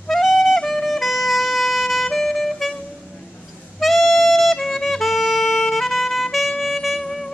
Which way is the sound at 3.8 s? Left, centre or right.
Centre.